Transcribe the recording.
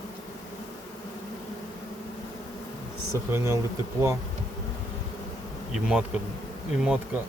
Сохраняли тепла. І матка.